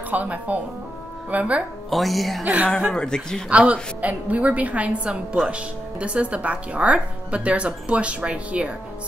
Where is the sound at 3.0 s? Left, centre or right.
Centre.